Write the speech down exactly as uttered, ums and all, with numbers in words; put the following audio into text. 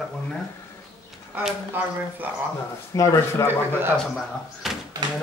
That one now. Um, no room for that one. No, no room for that one, but it doesn't matter. And then